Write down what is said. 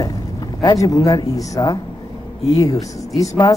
Bence bunlar İsa, iyi hırsız Dismas.